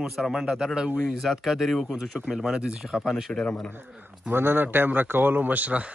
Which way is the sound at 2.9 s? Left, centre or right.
Centre.